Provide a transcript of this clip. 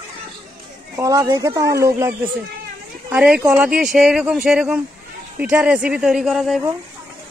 কলা দেখে তো আমার লোভ লাগতেছে। আর এই কলা দিয়ে সেই রকম পিঠার রেসিপি তৈরি করা যাইব।